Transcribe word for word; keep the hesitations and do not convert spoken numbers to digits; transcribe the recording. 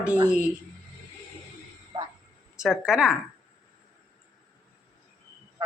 ചെക്കനാ.